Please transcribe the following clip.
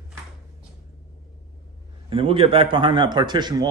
And then we'll get back behind that partition wall.